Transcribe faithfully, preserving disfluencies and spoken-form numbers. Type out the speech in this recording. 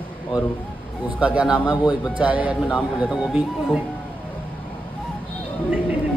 और उसका क्या नाम है, वो एक बच्चा है यार, मैं नाम भूल जाता हूँ, वो भी खूब।